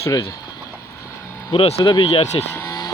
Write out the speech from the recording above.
Sürece. Burası da bir gerçek.